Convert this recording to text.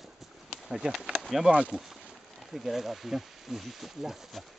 Ah, tiens, viens boire un coup. C'est qu'elle a gratté. Tiens, juste là.